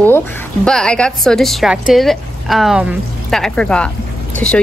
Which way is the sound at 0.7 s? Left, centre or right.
Centre.